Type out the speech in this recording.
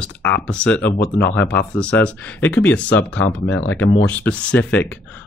Opposite of what the null hypothesis says. It could be a subcomplement, like a more specific